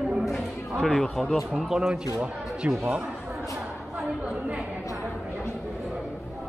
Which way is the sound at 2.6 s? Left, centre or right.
Right.